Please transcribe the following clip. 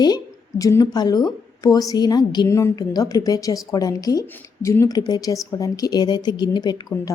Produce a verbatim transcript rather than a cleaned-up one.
జున్ను పాలు పోసిన గిన్నె ఉంటుందో ప్రిపేర్ చేసుకోవడానికి, జున్ను ప్రిపేర్ చేసుకోవడానికి ఏదైతే గిన్నె పెట్టుకుంటామో.